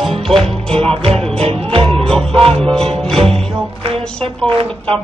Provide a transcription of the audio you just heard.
Con clavel en el ojal, pero que se porta.